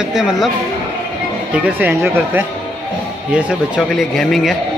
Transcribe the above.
सकते हैं, मतलब टिकट से एंजॉय करते हैं। ये सब बच्चों के लिए गेमिंग है।